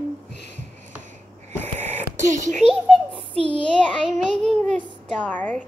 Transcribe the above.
Can you even see it? I'm making this dark.